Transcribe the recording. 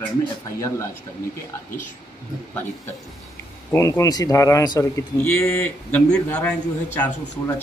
में FIR launch करने के आदेश पारित कर चुके हैं। कौन कौन सी धाराएं सर, कितनी? ये गंभीर धाराएं जो है 416,